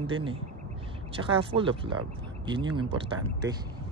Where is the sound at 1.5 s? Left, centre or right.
Centre.